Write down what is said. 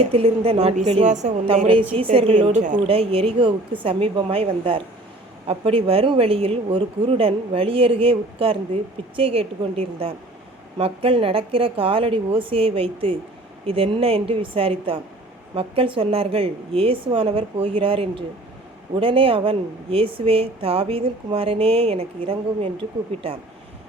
இருந்த நாட்களில் தம்முடைய சீஷர்களோடு கூட எரிகோவுக்கு சமீபமாய் வந்தார். அப்படி வரும் வழியில் ஒரு குருடன் வழியருகே உட்கார்ந்து பிச்சை கேட்டுக்கொண்டிருந்தான். மக்கள் நடக்கிற காலடி ஓசையை வைத்து இதென்ன என்று விசாரித்தான். மக்கள் சொன்னார்கள், இயேசுவானவர் போகிறார் என்று. உடனே அவன், இயேசுவே, தாவீதின் குமாரனே, எனக்கு இரங்கும் என்று கூப்பிட்டான்.